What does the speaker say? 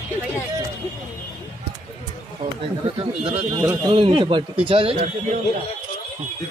चलो चलो नीचे पीछे आ जाइए।